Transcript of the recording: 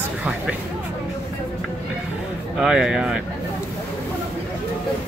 Describing. Ay, ay, ay.